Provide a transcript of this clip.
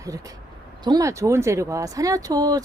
이렇게 정말 좋은 재료가 산야초.